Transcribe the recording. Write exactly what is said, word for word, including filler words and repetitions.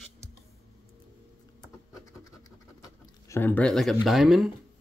Shine bright like a diamond.